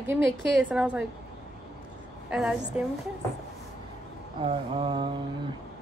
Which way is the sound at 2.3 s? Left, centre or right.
Centre.